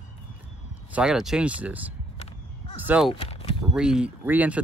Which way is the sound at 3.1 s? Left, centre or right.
Centre.